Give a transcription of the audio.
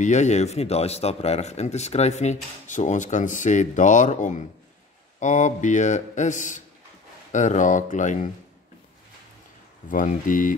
Jy hoef nie daai stap regtig in te skryf nie. So ons kan sê daarom AB is 'n raaklyn, want die